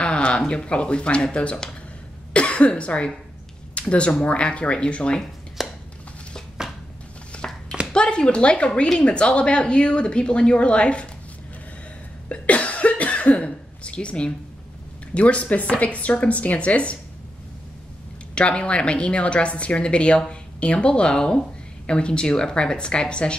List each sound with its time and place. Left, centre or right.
0.0 s a sound: left
0.5 s speech: left
5.6 s chopping: centre
7.3 s a sound: left
7.9 s speech: left
12.3 s cough: left
15.1 s speech: left
18.3 s speech: left